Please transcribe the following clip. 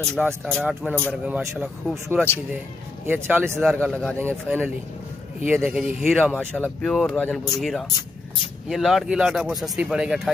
Last आ रहा है 8वें number पे, माशाल्लाह खूबसूरत चीज़ है। ये 40,000 का लगा देंगे फाइनली। ये देखें जी हीरा माशाल्लाह प्योर राजनपुर हीरा। ये लाट की लाट आपको सस्ती पड़ेगी।